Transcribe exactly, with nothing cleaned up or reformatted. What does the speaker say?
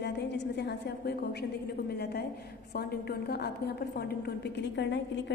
जाते हैं, जिसमें से यहाँ से आपको एक ऑप्शन देखने को मिल जाता है फ़ोन रिंगटोन का। आपको यहाँ पर फ़ोन रिंगटोन पे क्लिक करना है। क्लिक।